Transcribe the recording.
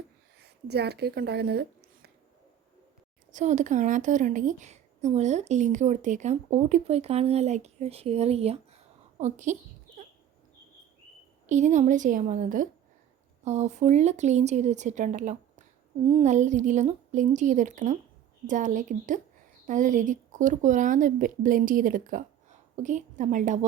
Jar cake ഉണ്ടാകുന്നത്. So അത് കാണാത്തവരുണ്ടെങ്കിൽ നമ്മൾ ലിങ്ക് കൊടുത്തേക്കാം, ഓടിപ്പോയി കാണുക, ലൈക്ക് ചെയ്യുക, ഷെയർ ചെയ്യുക. ഓക്കെ, ഇനി നമ്മൾ ചെയ്യാൻ പോകുന്നത് ഫുള്ള് ക്ലീൻ ചെയ്ത് വെച്ചിട്ടുണ്ടല്ലോ, ഒന്ന് നല്ല രീതിയിലൊന്ന് ബ്ലെൻഡ് ചെയ്തെടുക്കണം. ജാറിലേക്കിട്ട് നല്ല രീതിയിൽ കുറുകുറാന്ന് ബ്ലെൻഡ് ചെയ്തെടുക്കുക. ഓക്കെ, നമ്മളുടെ.